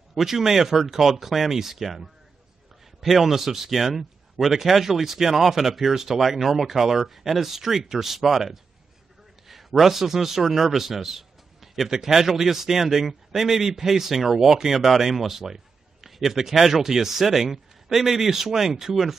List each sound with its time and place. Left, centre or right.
0.1 s a man's voice: centre